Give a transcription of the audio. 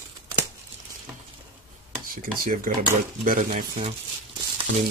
As you can see, I've got a better knife now. I mean,